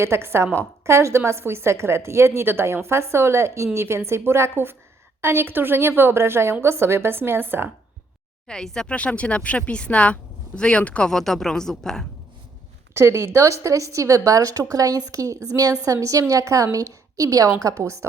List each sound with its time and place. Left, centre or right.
0.0 s a woman's voice: right
8.4 s speech: centre
12.9 s a woman's voice: right